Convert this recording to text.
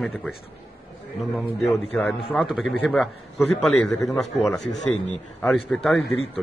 Questo. Non devo dichiarare nessun altro perché mi sembra così palese che in una scuola si insegni a rispettare il diritto.